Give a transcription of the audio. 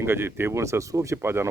지금까지 대법원에서 수없이 빠져나온.